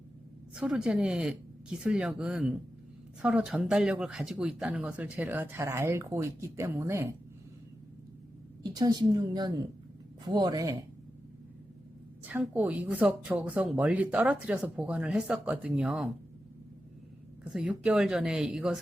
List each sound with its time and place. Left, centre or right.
0.5 s speech: centre
8.7 s a woman's voice: centre
12.2 s speech: centre
17.5 s speech: centre